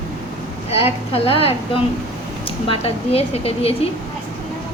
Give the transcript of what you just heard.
এক থালা একদম বাটার দিয়ে সেঁকে দিয়েছি।